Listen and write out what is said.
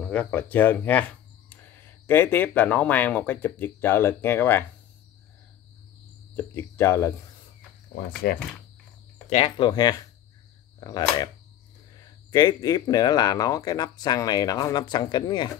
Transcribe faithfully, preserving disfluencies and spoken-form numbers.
Rất là trơn ha. Kế tiếp là nó mang một cái chụp giật trợ lực nha các bạn. Chụp giật trợ lực, các bạn xem chát luôn ha, rất là đẹp. Kế tiếp nữa là nó cái nắp xăng này, nó nắp xăng kính nha.